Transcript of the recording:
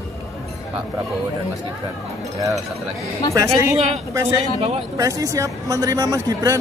Pak Prabowo dan Mas Gibran. Ya, satu lagi. PSI siap menerima Mas Gibran.